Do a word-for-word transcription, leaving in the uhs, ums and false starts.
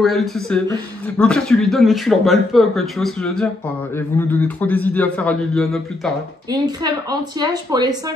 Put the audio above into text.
Noël, tu sais. Mais au pire, tu lui donnes, mais tu l'emballes pas, quoi, tu vois ce que je veux dire? Oh, et vous nous donnez trop des idées à faire à Liliana plus tard. Une crème anti-âge pour les cinq.